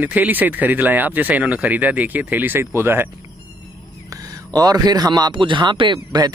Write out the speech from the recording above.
थैली सहित खरीद लाएं आप, जैसा इन्होंने खरीदा है, देखिए थैली सहित पौधा है। और फिर हम आपको जहाँ पे बेहतरीन।